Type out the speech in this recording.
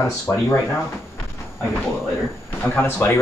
Kind of sweaty right now. I can hold it later. I'm kind of sweaty.